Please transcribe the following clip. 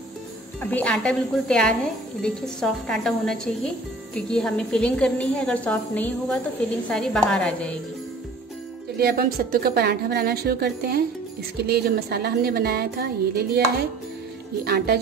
अभी आटा बिल्कुल तैयार है। ये देखिए, सॉफ्ट आटा होना चाहिए क्योंकि हमें फिलिंग करनी है। अगर सॉफ्ट नहीं होगा तो फिलिंग सारी बाहर आ जाएगी। चलिए अब हम सत्तू का पराठा बनाना शुरू करते हैं। इसके लिए जो मसाला हमने बनाया था ये ले लिया है। ये आटा।